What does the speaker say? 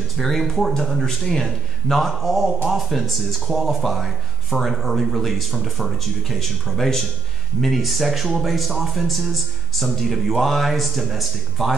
It's very important to understand not all offenses qualify for an early release from deferred adjudication probation. Many sexual-based offenses, some DWIs, domestic violence.